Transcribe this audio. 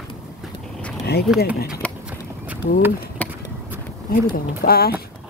아이고, 잘 가네. 오, 아이고, 더워. 바이.